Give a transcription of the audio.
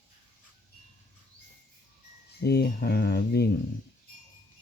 45 วิ่ง